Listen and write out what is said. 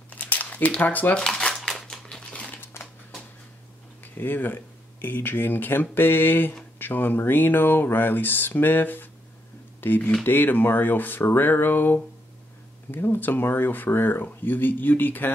8 packs left. Okay, we got Adrian Kempe, John Marino, Riley Smith, debut date of Mario Ferraro. I'm getting lots of Mario Ferraro. UD